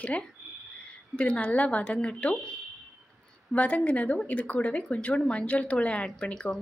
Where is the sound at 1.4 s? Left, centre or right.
Left.